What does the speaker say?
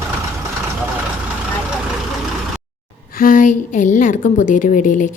Hi, എല്ലാവർക്കും പുതിയൊരു വീഡിയോയിലേക്ക്.